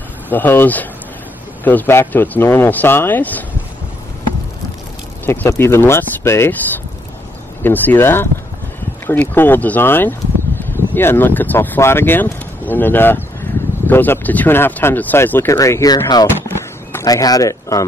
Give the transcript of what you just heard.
The hose goes back to its normal size. Takes up even less space. You can see that. Pretty cool design. Yeah, and look, it's all flat again. And it goes up to 2.5 times its size. Look at right here how I had it.